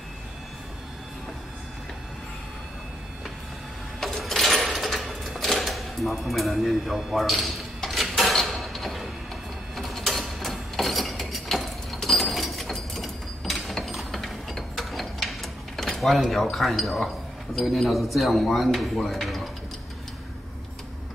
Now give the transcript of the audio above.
拿后面的链条刮上去。刮链条看一下啊，它这个链条是这样弯着过来的啊。